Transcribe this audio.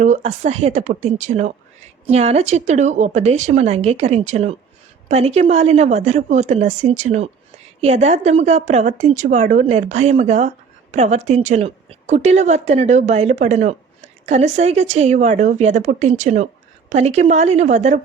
అసహ్యత పుట్టించును. జ్ఞానచిత్తుడు ఉపదేశమును అంగీకరించును. పనికి మాలిన వదరుబోతు నశించును. యథార్థముగా ప్రవర్తించువాడు నిర్భయముగా ప్రవర్తించును. కుటిలవర్తనుడు బయలుపడును. కనుసైగ చేయువాడు వ్యధ పుట్టించును. పనికి మాలిన వదరు.